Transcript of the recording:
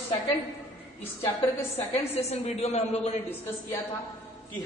इस चैप्टर के second session video में हम लोगों ने डिस्कस किया था कि